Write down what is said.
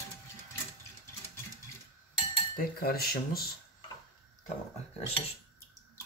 Ve karışımımız tamam arkadaşlar.